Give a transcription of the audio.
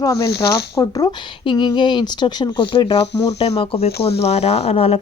ಆಮೇಲೆ ಡ್ರಾಪ್ ಕೊಟ್ಟರು, ಹಿಂಗಿಂಗೆ ಇನ್ಸ್ಟ್ರಕ್ಷನ್ ಕೊಟ್ಟರು. ಈ ಡ್ರಾಪ್ 3 ಟೈಮ್ ಹಾಕೋಬೇಕು, ಒಂದು ವಾರ 4.